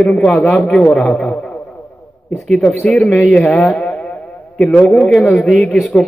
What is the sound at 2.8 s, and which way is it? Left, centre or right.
Speech, centre.